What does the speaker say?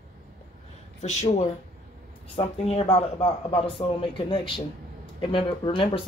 For sure. Something here about a soulmate connection. Remember,